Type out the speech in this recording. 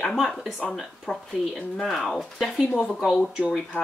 I might put this on properly now. Definitely more of a gold jewellery